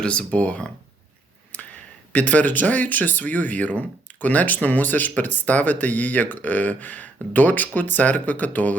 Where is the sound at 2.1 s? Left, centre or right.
Left.